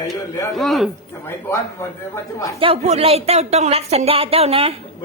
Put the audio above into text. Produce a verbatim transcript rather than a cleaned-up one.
อืม สมัยก่อนหมดปัจจุบัน เจ้าพูดอะไรเจ้าต้องรักสัญญาเจ้านะ